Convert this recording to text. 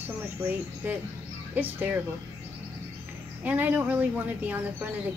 So much weight that it's terrible. And I don't really want to be on the front of the